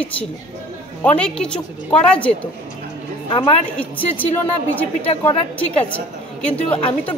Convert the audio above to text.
ছিল, অনেক কিছু করা যেত। আমার ইচ্ছে ছিল না বিজেপিটা করার, ঠিক আছে, কিন্তু আমি তো।